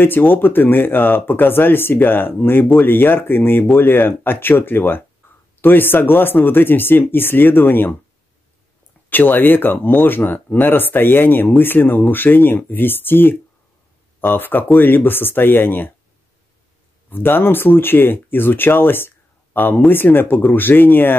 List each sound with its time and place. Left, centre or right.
0.0 s speech: left
5.2 s a sound: left
5.6 s speech: left
9.1 s speech: left
17.1 s speech: left